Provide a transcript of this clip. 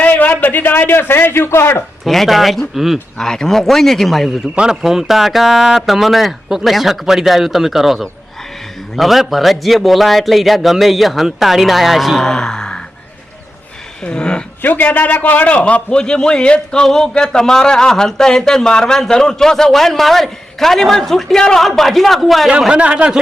એ વાત બધી દવા દો, સહે શું કહો? હે દાદાજી, હાથમાં કોઈ નથી મારું બધું. પણ ફૂમતા કાકા, તમને કોકને શક પડી જાય એવું તમે કરો છો. હવે ભરતજીએ બોલાય એટલે ઈરા ગમે એ હંતાડીને આયા છે. શું કહેતા હતા, કહો? બાપુજી, હું એ જ કહું કે તમારે આ હંતા હંતા મારવાની જરૂર ચો છે? ઓય મારવાની ખાલી મને છુટ્ટી આલો, હાલ ભાજી નાખું. એમ મને આટલા.